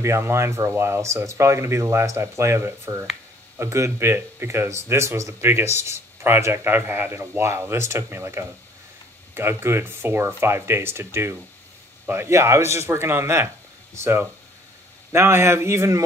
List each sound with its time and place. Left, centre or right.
0.0 s speech: right